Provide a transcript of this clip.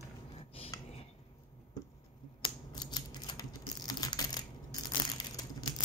Let's see.